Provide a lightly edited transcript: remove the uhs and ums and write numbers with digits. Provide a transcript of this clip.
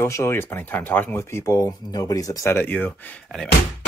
Social, you're spending time talking with people, nobody's upset at you. Anyway.